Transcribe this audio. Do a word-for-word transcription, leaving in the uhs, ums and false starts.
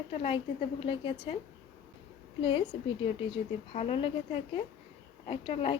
একটা লাইক দিতে ভুলে গেছেন। প্লিজ ভিডিওটি যদি ভালো লেগে থাকে একটা লাইক।